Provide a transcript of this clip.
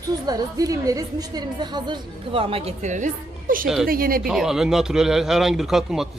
Tuzlarız, dilimleriz, müşterimize hazır kıvama getiririz. Bu şekilde yenebiliyor. Tamamen natürel, herhangi bir katkı maddesi.